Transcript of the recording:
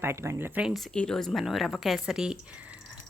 Patibandla. Friends, ఈరోజు మనం రవ్వ కేసరి.